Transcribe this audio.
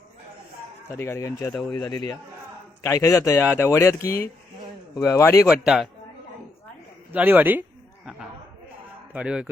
तरी गाडग्यांची आता होळी झालेली आहे. काय खाय जातं या आता वड्यात की वाडी एक वाटता झाली वाडी. हां, वाडी.